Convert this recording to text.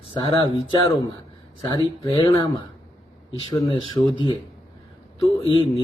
સારા વિચારોમાં, સારી પ્રેરણામાં ઈશ્વરને શોધીએ તો એ.